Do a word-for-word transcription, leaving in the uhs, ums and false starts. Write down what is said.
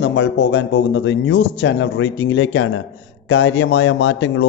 നമ്മൾ പോകാൻ പോകുന്നത് ന്യൂസ് ചാനൽ റേറ്റിംഗിലേക്കാണ്. കാര്യമായ മാറ്റങ്ങൾ.